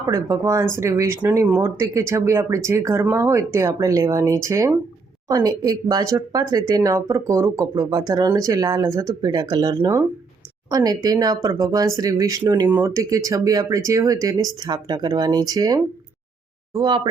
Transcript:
આપણે ભગવાન શ્રી વિષ્ણુની મૂર્તિ કે છબી આપણે જે ઘરમાં હોય તે આપણે લેવાની છે અને એક બાજોટ પાથરી તેના ઉપર કોરું કપડું પાથરવાનું છે, લાલ અથવા તો પીળા કલરનો, અને તેના ઉપર ભગવાન શ્રી વિષ્ણુની મૂર્તિ કે છબી આપણે જે હોય તેની સ્થાપના કરવાની છે. જો આપણે